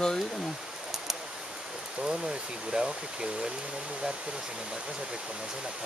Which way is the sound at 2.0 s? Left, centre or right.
Centre.